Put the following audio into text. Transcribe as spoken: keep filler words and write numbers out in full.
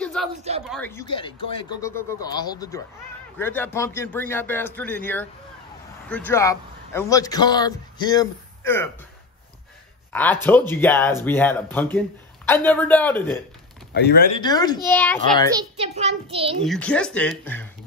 It's on the step. All right, you get it. Go ahead. Go, go, go, go, go. I'll hold the door. Grab that pumpkin. Bring that bastard in here. Good job. And let's carve him up. I told you guys we had a pumpkin. I never doubted it. Are you ready, dude? Yeah, I All right. kissed the pumpkin. You kissed it.